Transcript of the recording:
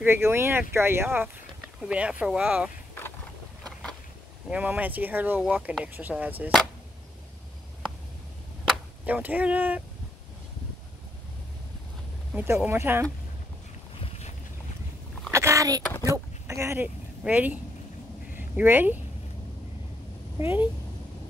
You ready to go in? I have to dry you off. We've been out for a while. Your mama has to get her little walking exercises. Don't tear it up. Let me throw it one more time. I got it. Nope. I got it. Ready? You ready? Ready?